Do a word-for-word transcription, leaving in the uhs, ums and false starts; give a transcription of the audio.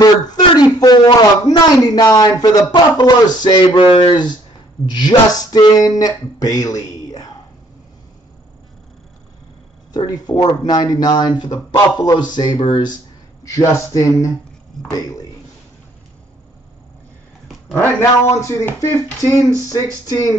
thirty-four of ninety-nine for the Buffalo Sabres, Justin Bailey. thirty-four of ninety-nine for the Buffalo Sabres, Justin Bailey. All right, now on to the fifteen sixteen.